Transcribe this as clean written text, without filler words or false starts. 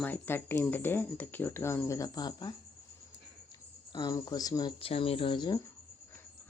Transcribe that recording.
My 13th day. ఎంత క్యూట్గా ఉంది కదా పాప. ఆమె కోసం వచ్చాము ఈరోజు.